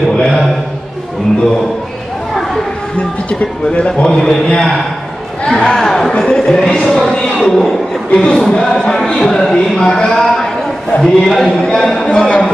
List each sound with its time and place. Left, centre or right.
3.3 s speech: left
4.0 s a man's voice: left
4.3 s speech: centre
6.1 s a man's voice: left
7.4 s speech: centre
8.1 s a man's voice: left
10.2 s a sound: centre
11.0 s speech: centre
11.4 s a man's voice: centre